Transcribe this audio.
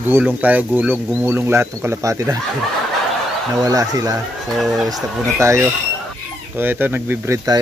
Gulong tayo, gulong. Gumulong lahat ng kalapati natin. Nawala sila. So, stop muna tayo. So, ito, nagbe-breed tayo.